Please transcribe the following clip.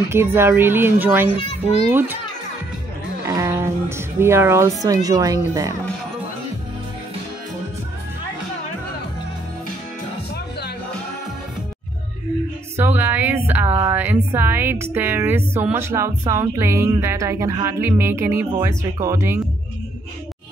Kids are really enjoying the food and we are also enjoying them. So guys, inside there is so much loud sound playing that I can hardly make any voice recording.